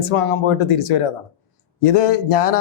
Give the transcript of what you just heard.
വാങ്ങാൻ പോയിട്ട് തിരിച്ചു വരാതാണ്. ഇത് ഞാൻ.